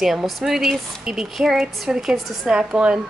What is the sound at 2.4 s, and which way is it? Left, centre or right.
Speech, centre.